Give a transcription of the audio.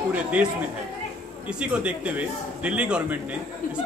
पूरे देश में है। इसी को देखते हुए दिल्ली गवर्नमेंट ने।